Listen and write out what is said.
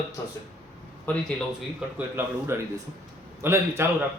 જ થશે. ફરીથી લઉં છું એ કટકો, એટલે આપણે ઉડાડી દઈશું. ભલે ચાલુ રાખ.